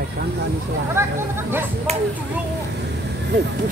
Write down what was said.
Kan wani suara.